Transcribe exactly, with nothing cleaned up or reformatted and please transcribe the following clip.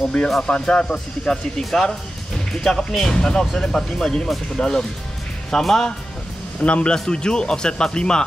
Mobil Avanza atau city car city car ini cakep nih karena offsetnya empat puluh lima, jadi masuk ke dalam. Sama enam belas tujuh offset empat puluh lima.